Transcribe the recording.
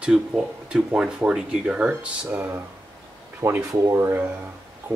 2.40 gigahertz, 24.